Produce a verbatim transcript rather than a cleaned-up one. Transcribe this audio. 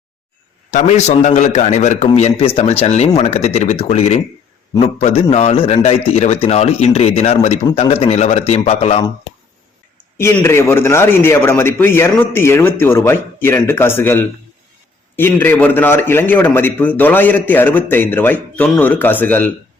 தமிழ் சொந்தங்களுக்கு அனைவருக்கும் என்பிஎஸ் தமிழ் சேனலின் வணக்கத்தை தெரிவித்துக் கொள்கிறேன். முப்பது நாலு ரெண்டாயிரத்தி இருபத்தி நாலு இன்றைய தினார் மதிப்பும் தங்கத்தின் நிலவரத்தையும் பார்க்கலாம். இன்றைய ஒரு தினார் இந்தியாவோட மதிப்பு இருநூத்தி எழுபத்தி ஒரு ரூபாய் இரண்டு காசுகள். இன்றைய ஒரு தினார் இலங்கையோட மதிப்பு தொள்ளாயிரத்தி அறுபத்தி ஐந்து ரூபாய் தொண்ணூறு காசுகள்.